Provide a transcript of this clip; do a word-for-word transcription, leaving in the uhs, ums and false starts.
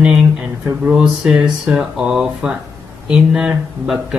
And fibrosis of inner buccal.